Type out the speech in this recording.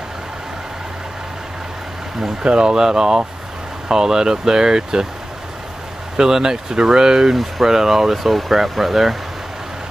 I'm gonna cut all that off, haul that up there to fill in next to the road and spread out all this old crap right there.